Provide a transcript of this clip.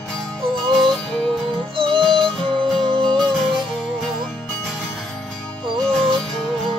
Oh, oh, oh, oh, oh, oh.